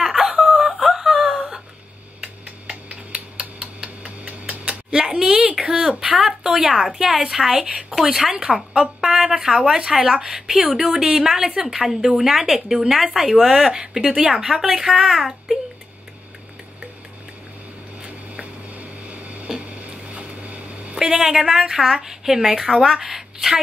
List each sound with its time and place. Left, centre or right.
0.0 s wail: centre
2.4 s tick: right
4.2 s tick-tock: right
4.9 s typing: centre
5.6 s a sound: centre
6.4 s a sound: right
6.7 s speech: centre
15.0 s a child's voice: centre
18.0 s a sound: right
18.7 s a sound: right
20.2 s vehicle: right
21.0 s a woman's voice: centre